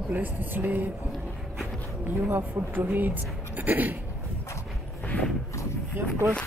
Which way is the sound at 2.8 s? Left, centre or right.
Right.